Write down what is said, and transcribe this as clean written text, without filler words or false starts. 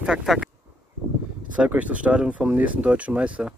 Tak, tak. Ich zeige euch das Stadion vom nächsten deutschen Meister.